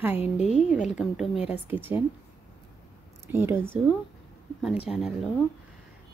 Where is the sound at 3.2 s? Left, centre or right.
Centre.